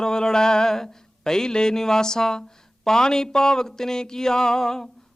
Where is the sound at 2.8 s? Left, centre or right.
Centre.